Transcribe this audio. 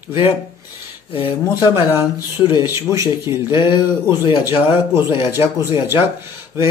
Ve muhtemelen süreç bu şekilde uzayacak, uzayacak, uzayacak ve